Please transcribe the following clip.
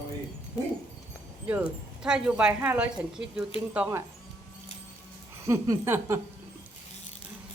Oui. อยู่ถ้า you buy 500ฉันคิด you ติ้งตองอ่ะ。